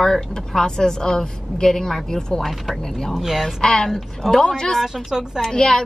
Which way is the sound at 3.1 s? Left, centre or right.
Centre.